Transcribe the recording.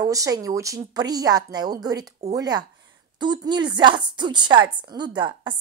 Хорошее, не очень приятное. Он говорит: Оля, тут нельзя стучать. Ну да.